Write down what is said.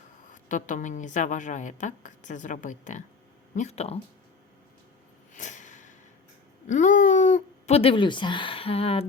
Хто то мені заважає, так, це зробити? Ніхто. Ну, подивлюся.